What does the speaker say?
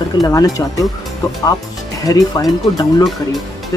करके लगाना चाहते हो तो आप हैरी फाइंड को डाउनलोड करिए।